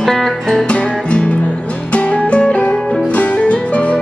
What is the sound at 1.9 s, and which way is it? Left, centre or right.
Music, left.